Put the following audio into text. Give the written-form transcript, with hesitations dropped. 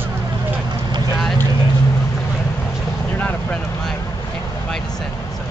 You're not a friend of my descendant, so.